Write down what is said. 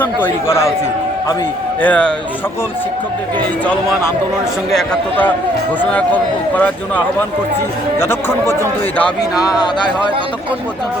তৈরি করা উচিত। আমি সকল শিক্ষকদেরকে এই চলমান আন্দোলনের সঙ্গে একাত্মতা ঘোষণা করার জন্য আহ্বান করছি। যতক্ষণ পর্যন্ত এই দাবি না আদায় হয় ততক্ষণ পর্যন্ত।